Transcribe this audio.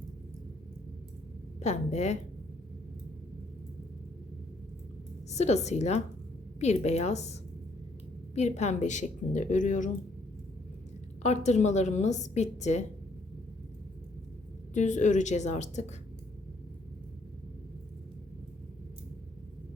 Pembe. Sırasıyla bir beyaz, bir pembe şeklinde örüyorum. Arttırmalarımız bitti. Düz öreceğiz artık.